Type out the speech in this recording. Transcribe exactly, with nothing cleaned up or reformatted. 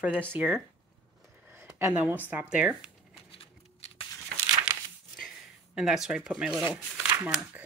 For this year. And then we'll stop there. And that's where I put my little mark.